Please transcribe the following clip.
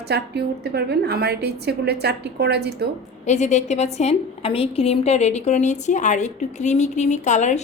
চারটিও করতে পারবেন। আমার এটা ইচ্ছে করলে চারটি করা যেত। এই যে দেখতে পাচ্ছেন আমি ক্রিমটা রেডি করে নিয়েছি, আর একটু creamy creamy colour.